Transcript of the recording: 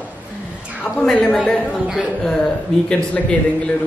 അപ്പം മെല്ലെ മെല്ലെ നമുക്ക് വീക്കെൻഡ്സിലൊക്കെ ഏതെങ്കിലും ഒരു